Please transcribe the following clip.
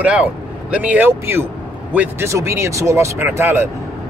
Out. Let me help you with disobedience to Allah subhanahu wa ta'ala.